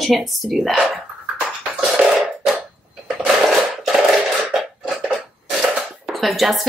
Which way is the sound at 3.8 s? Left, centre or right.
Centre.